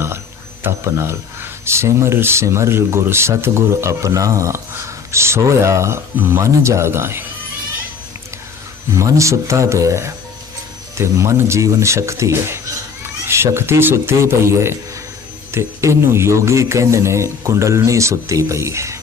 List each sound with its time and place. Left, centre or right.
0.6 s speech: right
8.9 s speech: right